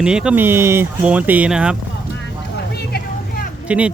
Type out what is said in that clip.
นี้ก็มีวงดนตรีนะครับ ที่นี่